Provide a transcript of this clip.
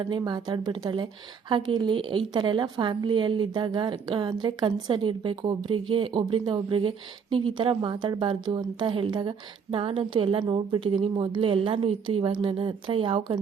ಮಾತಾಡ್ಬಿಡ್ತಾಳೆ. ಹಾಗೆ ಇಲ್ಲಿ ಈ ಥರ ಎಲ್ಲ ಫ್ಯಾಮ್ಲಿಯಲ್ಲಿದ್ದಾಗ ಅಂದರೆ ಕನ್ಸರ್ನ್ ಇರಬೇಕು ಒಬ್ಬರಿಗೆ, ಒಬ್ಬರಿಂದ ಒಬ್ಬರಿಗೆ. ನೀವು ಈ ಥರ ಮಾತಾಡಬಾರ್ದು ಅಂತ ಹೇಳಿದಾಗ, ನಾನಂತೂ ಎಲ್ಲ ನೋಡಿಬಿಟ್ಟಿದ್ದೀನಿ, ಮೊದಲು ಎಲ್ಲನೂ ಇತ್ತು, ಇವಾಗ ನನ್ನ ಹತ್ರ ಯಾವ.